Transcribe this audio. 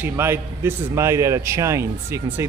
This is made out of chains. You can see